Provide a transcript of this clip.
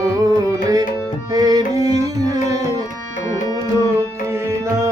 হেরিয়ে ফুল।